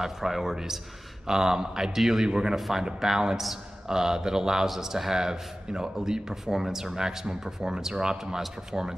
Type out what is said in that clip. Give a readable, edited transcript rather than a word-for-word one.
Priorities. Ideally, we're going to find a balance that allows us to have, elite performance or maximum performance or optimized performance.